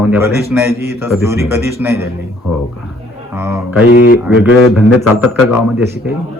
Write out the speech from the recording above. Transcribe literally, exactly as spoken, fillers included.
म्हणजे आपल्या? कधीच नाही जी, इथं चोरी कधीच नाही. कधीच नाही झाली. हो का? हा. काही वेगळे धंदे चालतात का गावामध्ये अशी काही?